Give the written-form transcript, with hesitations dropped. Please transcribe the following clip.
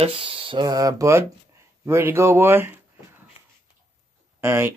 Yes, Bud, you ready to go, boy? All right.